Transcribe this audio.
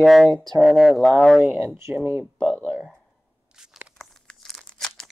Turner, Lowry, and Jimmy Butler.